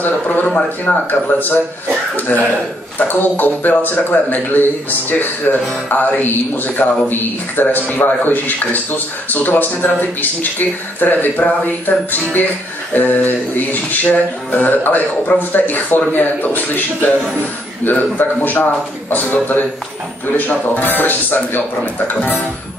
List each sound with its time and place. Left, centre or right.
0.0 s speech: left
0.5 s speech: left
3.0 s speech: left
22.1 s speech: left